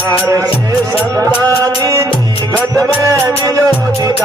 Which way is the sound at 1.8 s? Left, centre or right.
Right.